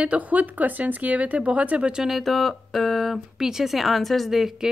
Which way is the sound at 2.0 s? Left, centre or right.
Centre.